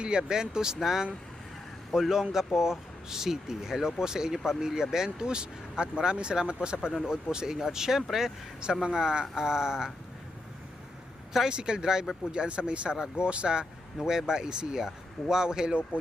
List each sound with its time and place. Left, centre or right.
0.0 s speech: centre
6.9 s speech: centre
7.3 s speech: centre
11.3 s speech: centre